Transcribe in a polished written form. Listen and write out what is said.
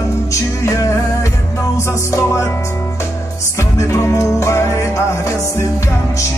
Je jednou za 100 let, stromy promlouvaj a hvězdy tančí.